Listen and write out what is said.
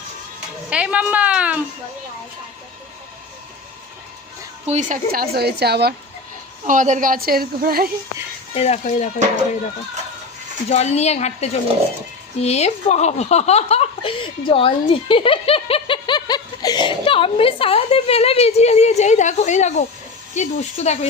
এই মাম্মাম, পুঁই শাক চাষ হয়েছে আবার আমাদের গাছের গোড়ায়। এই দেখো, এই দেখো, এই দেখো, এই দেখো, জল নিয়ে ঘাঁটতে চলে এসেছে। এ বাবা, জল নিয়ে ঠাম্মি সারাতে ফেলে ভিজিয়ে দিয়েছে। এই দেখো, এই দেখো, কি দুষ্টু দেখো।